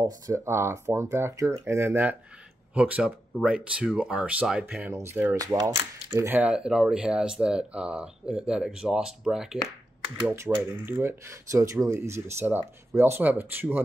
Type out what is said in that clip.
Form factor, and then that hooks up right to our side panels there as well. It already has that exhaust bracket built right into it, so it's really easy to set up. We also have a 200